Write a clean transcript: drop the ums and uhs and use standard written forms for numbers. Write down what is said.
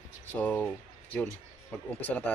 So, yun. Mag-umpisa na tayo.